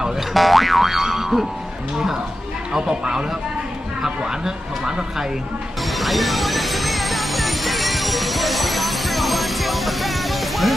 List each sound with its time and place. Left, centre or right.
0.3 s boing: centre
2.7 s speech: centre
6.0 s music: centre